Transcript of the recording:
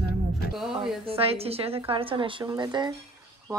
سایه تیشرت کارتو نشون بده.